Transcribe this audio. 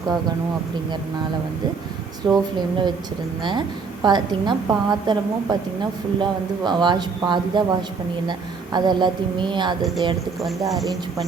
ஆகணும் அப்படிங்கிறதுனால வந்து ஸ்லோ ஃப்ளேமில் வச்சுருந்தேன். பார்த்திங்கன்னா பாத்திரமும் பார்த்திங்கன்னா ஃபுல்லாக வந்து வாஷ் பாதி தான் வாஷ் பண்ணியிருந்தேன். அது எல்லாத்தையுமே அது அது இடத்துக்கு வந்து அரேஞ்ச் பண்ணி.